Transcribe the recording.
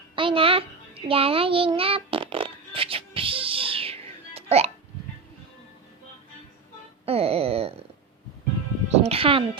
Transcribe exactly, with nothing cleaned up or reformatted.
ไอ้นะ อย่านะยิงนะ เออ เออ ฉันข้าม